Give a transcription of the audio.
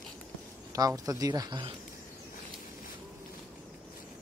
Tower त दिइरह।